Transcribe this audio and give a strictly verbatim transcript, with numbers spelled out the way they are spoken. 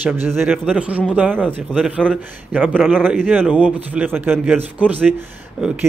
الشعب الجزائري يقدر يخرج مظاهرات، يقدر يخرج يعبر على الرأي ديالو. هو بوتفليقه كان جالس في كرسي.